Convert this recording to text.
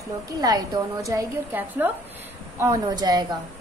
Lock की light on हो जाएगी और caps lock on हो जाएगा।